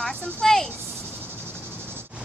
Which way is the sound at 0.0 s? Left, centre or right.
Centre.